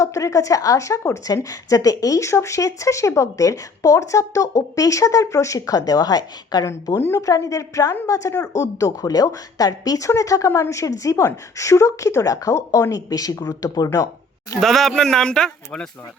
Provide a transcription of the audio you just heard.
দপ্তরের কাছে আশা করছেন যাতে এই সব স্বেচ্ছাসেবকদের পর্যাপ্ত ও পেশাদার প্রশিক্ষণ দেওয়া হয়, কারণ বন্য প্রাণীদের প্রাণ বাঁচানোর উদ্যোগ হলেও তার পেছনে থাকা মানুষের জীবন সুরক্ষিত রাখাও অনেক বেশি গুরুত্বপূর্ণ। দাদা, আপনার নামটা? গণেশ লোহার।